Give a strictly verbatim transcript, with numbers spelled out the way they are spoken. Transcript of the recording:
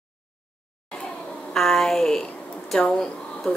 I don't believe.